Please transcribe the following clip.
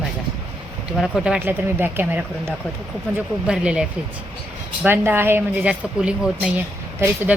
माझा. तुम्हाला खोटं वाटलं तर मी बॅक कॅमेरा करून दाखवतो. खूप म्हणजे खूप भरलेलं आहे फ्रीज. बंद आहे म्हणजे जास्त कूलिंग होत नाही आहे तरीसुद्धा.